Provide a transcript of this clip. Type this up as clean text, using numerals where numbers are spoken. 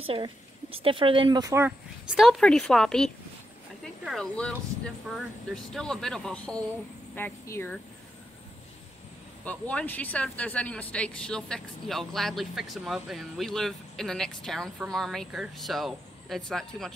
Are stiffer than before. Still pretty floppy. I think they're a little stiffer. There's still a bit of a hole back here. But one, she said if there's any mistakes, she'll fix, you know, gladly fix them up. And we live in the next town from our maker, so it's not too much.